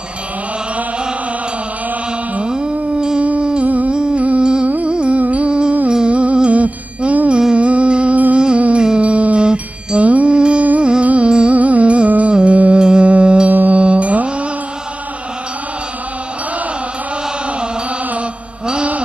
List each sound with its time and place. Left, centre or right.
2.3 s music: right
3.9 s humming: right
4.4 s music: right
4.6 s music: right
4.9 s music: right
7.5 s humming: right
9.0 s music: right
11.5 s music: right
12.7 s music: right
13.5 s music: right
13.7 s music: right